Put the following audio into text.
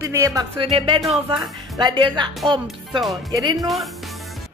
in your back. So when you bend over, like there's a hump. So you didn't know?